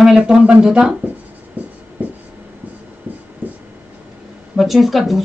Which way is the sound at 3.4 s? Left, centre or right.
Right.